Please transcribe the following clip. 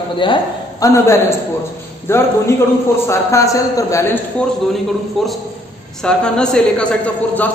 मध्ये आहे unbalanced force. जर दोन्हीकडून फोर्स सारखा असेल तर बॅलन्स्ड फोर्स, दोन्हीकडून फोर्स सारखा नसेल, एका साईडचा फोर्स जास्त.